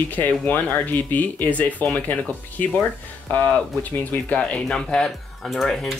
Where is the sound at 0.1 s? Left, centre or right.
Centre.